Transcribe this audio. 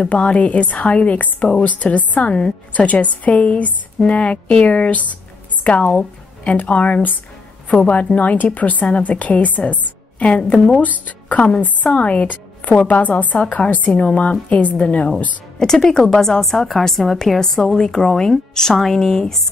The body is highly exposed to the sun, such as face, neck, ears, scalp, and arms for about 90% of the cases. And the most common site for basal cell carcinoma is the nose. A typical basal cell carcinoma appears slowly growing, shiny,